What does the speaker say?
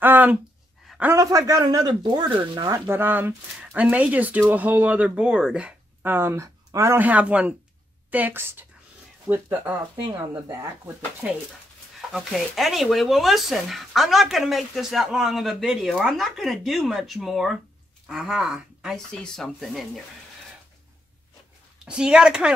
I don't know if I've got another board or not, but I may just do a whole other board. I don't have one fixed with the thing on the back with the tape. Okay, anyway, well, listen, I'm not going to make this that long of a video. I'm not going to do much more. Aha, I see something in there. So you got to kind